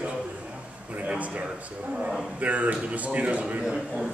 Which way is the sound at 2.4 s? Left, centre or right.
Right.